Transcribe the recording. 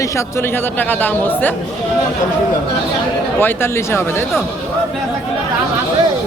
47,000 টাকা দাম হচ্ছে, 45-এ হবে, তাই তো?